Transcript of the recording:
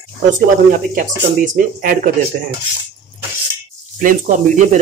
और उसके बाद हम यहाँ पे कैप्सिकम भी इसमें ऐड कर देते हैं। फ्लेम्स को आप मीडियम पे।